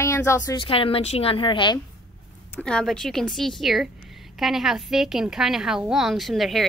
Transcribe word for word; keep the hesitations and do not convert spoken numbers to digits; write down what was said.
Cheyenne's also just kind of munching on her hay. Uh, but you can see here kind of how thick and kind of how long some of their hair